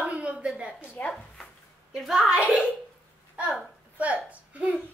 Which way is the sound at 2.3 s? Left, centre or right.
Centre.